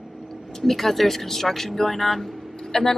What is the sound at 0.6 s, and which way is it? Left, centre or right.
Speech, centre.